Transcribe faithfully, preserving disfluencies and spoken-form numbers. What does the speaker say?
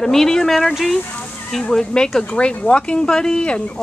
A medium energy. He would make a great walking buddy and